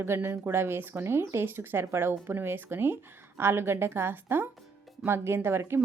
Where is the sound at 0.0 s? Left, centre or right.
Right.